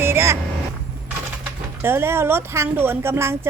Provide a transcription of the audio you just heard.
ดีเด้อ เร็วๆ รถทางด่วนกำลังจะ